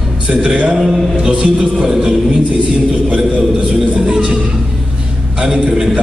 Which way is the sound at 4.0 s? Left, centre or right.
Centre.